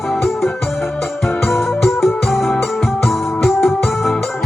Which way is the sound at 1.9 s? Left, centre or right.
Left.